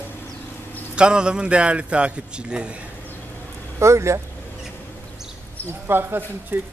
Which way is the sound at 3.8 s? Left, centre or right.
Right.